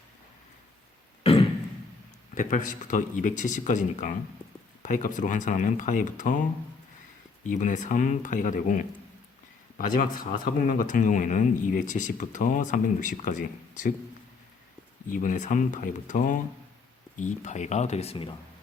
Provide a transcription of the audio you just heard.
180부터 270까지니까 파이 값으로 환산하면 파이부터 2분의 3 파이가 되고 마지막 4, 4분면 같은 경우에는 270부터 360까지, 즉 2분의 3 파이부터 2파이가 되겠습니다.